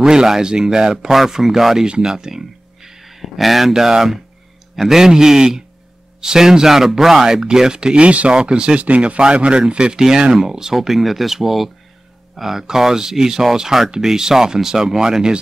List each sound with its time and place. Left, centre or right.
0.0 s speech: centre
1.9 s speech: centre